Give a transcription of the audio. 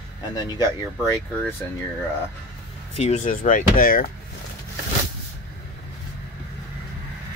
And then you got your breakers and your fuses right there.